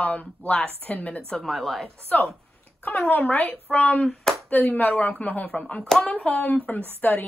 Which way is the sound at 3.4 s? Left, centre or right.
Left.